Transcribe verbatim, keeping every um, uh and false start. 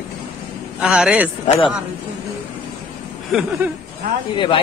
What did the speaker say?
আহারে কি রে ভাই।